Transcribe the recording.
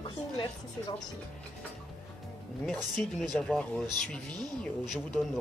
Merci, c'est gentil. Merci de nous avoir suivis. Je vous donne